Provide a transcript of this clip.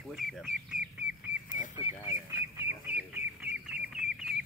Wood chips. I put that in. And that's